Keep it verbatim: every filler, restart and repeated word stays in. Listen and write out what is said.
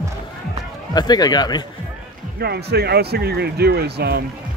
I think I got me. No, I'm saying I was thinking you're gonna do is um.